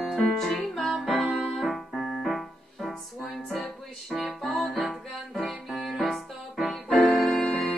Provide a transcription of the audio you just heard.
Ci mama. Słońce błyśnie ponad gankiem i roztopi.